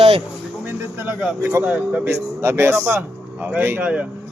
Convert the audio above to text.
Recommended talaga. Best tire, the best. The best. Mura pa. Okay. Kaya-kaya.